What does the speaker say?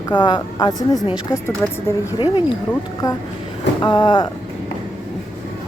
А це не знижка, 129 гривень, грудка.